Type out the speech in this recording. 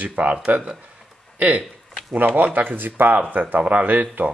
Gparted, e una volta che Gparted avrà letto